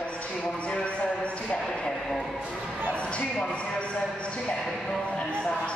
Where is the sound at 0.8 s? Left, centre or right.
Left.